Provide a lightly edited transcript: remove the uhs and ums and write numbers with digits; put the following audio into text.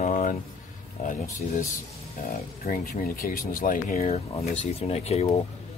On. You'll see this green communications light here on this Ethernet cable.